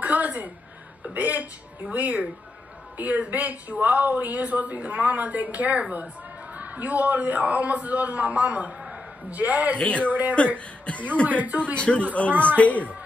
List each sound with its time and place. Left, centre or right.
0.0 s a sound: right
1.1 s speech: right
9.8 s a man's voice: left
11.2 s speech: right
11.6 s a man's voice: left